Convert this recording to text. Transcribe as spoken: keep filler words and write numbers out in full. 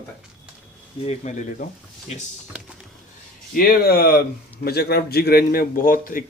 ये एक मैं ले लेता हूँ। यस, ये major craft zig range में बहुत एक।